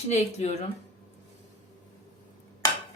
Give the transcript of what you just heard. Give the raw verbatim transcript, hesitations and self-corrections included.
İçine ekliyorum.